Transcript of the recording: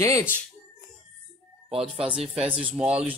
Gente, pode fazer fezes moles.